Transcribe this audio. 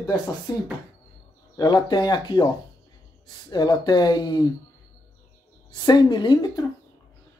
Dessa cinta, ela tem aqui, ó, ela tem 100 milímetros.